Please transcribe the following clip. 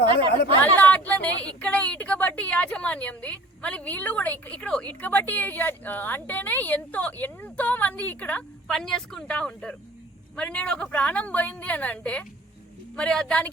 మళ్ళీ అట్లనే ఇక్కడ ఇటుక బట్టి యాజమాన్యంది, మళ్ళీ వీళ్ళు కూడా ఇక్కడ ఇటుక బట్టి అంటేనే ఎంతో ఎంతో మంది ఇక్కడ పని చేసుకుంటా ఉంటారు. మరి నేను ఒక ప్రాణం పోయింది అని అంటే మరి దానికి.